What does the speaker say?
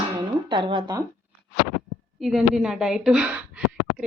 నేను తర్వాత. ఇదండి నా డైట్.